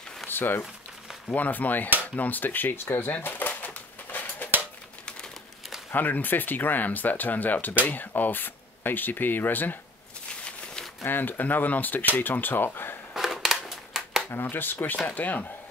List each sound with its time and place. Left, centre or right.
0.3 s speech: left
1.3 s speech: left
2.0 s typewriter: left
5.9 s speech: left
10.4 s a sound: centre
11.1 s speech: left
13.1 s a sound: centre
14.3 s speech: left